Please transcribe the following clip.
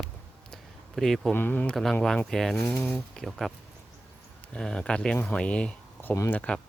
พอดีผมกำลังวางแผนเกี่ยวกับ การเลี้ยงหอยขมนะครับ